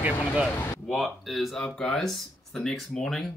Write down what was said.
Get one of those. What is up, guys? It's the next morning.